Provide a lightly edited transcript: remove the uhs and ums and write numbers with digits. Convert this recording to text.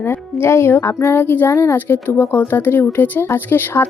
না। যাই হোক, আপনারা কি জানেন আজকে তুবা কত তাড়াতাড়ি উঠেছে? আজকে 7।